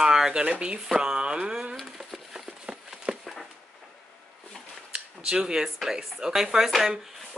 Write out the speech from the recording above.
Are gonna be from Juvia's Place. Okay, first time.